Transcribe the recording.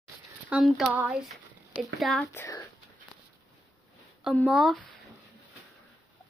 Guys, is that a moth?